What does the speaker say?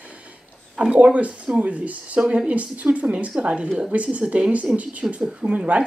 I'm always through with this. So we have Institut for Menneskerettigheder, which is the Danish Institute for Human Rights.